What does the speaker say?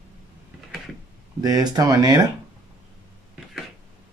De esta manera.